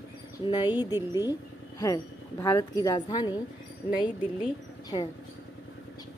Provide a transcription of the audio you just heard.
नई दिल्ली है। भारत की राजधानी नई दिल्ली है।